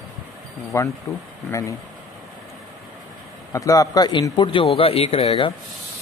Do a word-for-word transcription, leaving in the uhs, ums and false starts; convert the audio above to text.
One two many, मतलब आपका input जो होगा एक रहेगा।